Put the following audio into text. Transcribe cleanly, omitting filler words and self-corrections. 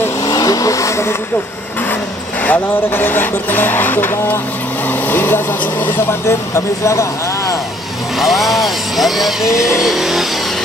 Sirkuit ini kami tutup. Kalau rekan-rekan berkenan mencoba hingga saat ini bersama tim, kami silakan. Nah, awas, hati-hati.